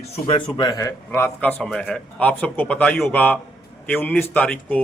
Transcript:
सुबह सुबह है, रात का समय है। आप सबको पता ही होगा कि 19 तारीख को।